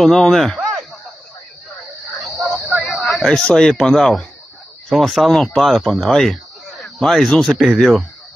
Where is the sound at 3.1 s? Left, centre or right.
Centre.